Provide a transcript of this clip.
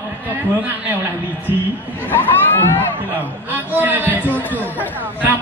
Kobongane oleh wiji. Oh, iki lho. Aku ora oleh jodoh.